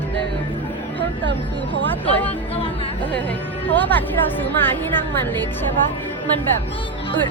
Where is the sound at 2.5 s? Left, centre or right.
Centre.